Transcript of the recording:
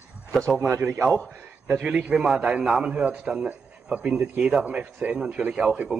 Das hoffen wir natürlich auch. Natürlich, wenn man deinen Namen hört, dann verbindet jeder vom FCN natürlich auch im